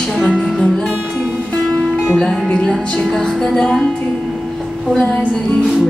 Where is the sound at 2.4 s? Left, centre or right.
Centre.